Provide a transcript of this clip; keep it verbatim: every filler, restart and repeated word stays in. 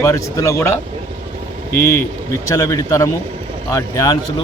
పరిస్థితుల్లో కూడా ఈ విచ్చలవిడితనము, ఆ డ్యాన్సులు.